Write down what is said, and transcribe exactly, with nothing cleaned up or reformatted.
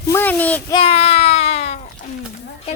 มื้อนี้ก็อืม